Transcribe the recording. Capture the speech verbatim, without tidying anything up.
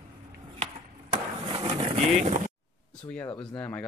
Jadi So yeah, that was them. I got.